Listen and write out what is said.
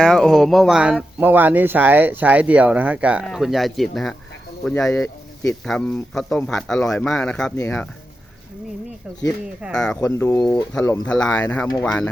แล้วโอ้โหเมื่อวานนี้ฉายเดี่ยวนะฮะกับคุณยายจิตนะฮะคุณยายจิตทำข้าวต้มผัดอร่อยมากนะครับนี่ครับ นี่มีข้าว คลิป จีค่ะ คนดูถล่มทลายนะฮะเมื่อวานนะ